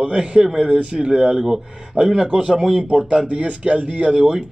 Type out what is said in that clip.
Déjeme decirle algo. Hay una cosa muy importante y es que al día de hoy